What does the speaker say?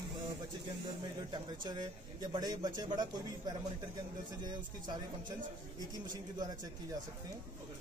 बच्चे के अंदर में जो टेम्परेचर है या बड़े बच्चे बड़ा कोई भी पैरामोनिटर के अंदर से जो है उसके सारे फंक्शंस एक ही मशीन के द्वारा चेक किए जा सकते हैं।